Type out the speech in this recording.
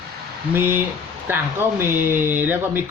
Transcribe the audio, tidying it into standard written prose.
มีต่างก็มีเรียกว่ามี